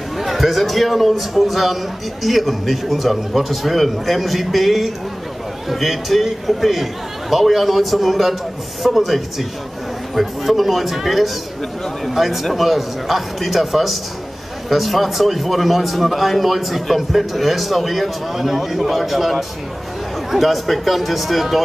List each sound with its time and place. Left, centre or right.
0.2 s a man's voice: centre